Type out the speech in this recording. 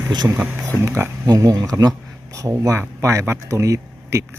ผู้ชมครับผมกะงงๆนะครับเนาะเพราะว่าป้ายวัดตรงนี้ติด